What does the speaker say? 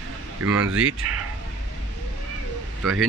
Wie man sieht, da hinten.